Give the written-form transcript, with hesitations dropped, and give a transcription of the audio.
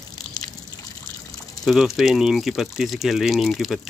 तो दोस्तों ये नीम की पत्ती से खेल रही है, नीम की पत्ती।